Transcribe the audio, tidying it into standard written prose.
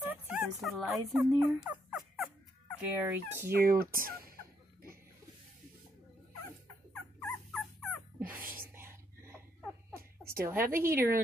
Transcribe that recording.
See those little eyes in there? Very cute. She's mad. Still have the heater on.